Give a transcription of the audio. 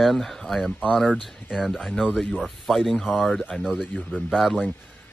I am honored, and I know that you are fighting hard. I know that you have been battling.